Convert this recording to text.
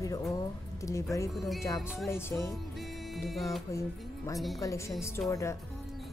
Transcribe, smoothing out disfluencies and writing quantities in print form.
ꯄꯤꯔꯛꯑꯣ, ꯗꯤꯂꯤꯚꯔꯤ ꯈꯨꯗꯣꯡꯆꯥꯕꯁꯨ ꯂꯩꯖꯩ꯫ ꯑꯗꯨꯒ ꯑꯩꯈꯣꯏꯒꯤ ꯃꯥꯏꯂꯨꯝ ꯀꯂꯦꯛꯁꯟ ꯁ꯭ꯇꯣꯔꯗ꯫